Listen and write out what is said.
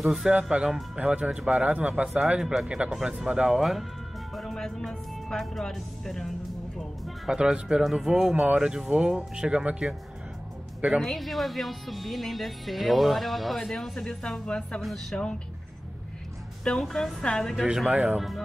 Tudo certo, pagamos relativamente barato na passagem, pra quem tá comprando em cima da hora. Foram mais umas 4 horas esperando o voo. 4 horas esperando o voo, 1 hora de voo, chegamos aqui. Pegamos... Eu nem vi o avião subir, nem descer. Uma hora eu acordei, eu não sabia se estava voando, se estava no chão. Tão cansada que eu tava. Desmaiamos.